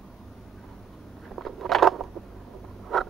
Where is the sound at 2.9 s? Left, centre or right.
Centre.